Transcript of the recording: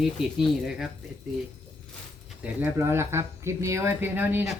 นี่ติดนี่เลยครับ FC เสร็จเรียบร้อยแล้วครับ คลิปนี้เอาไว้เพียงเท่านี้นะ